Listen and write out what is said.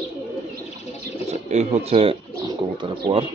আচ্ছা, এই হচ্ছে কবুতরের পর।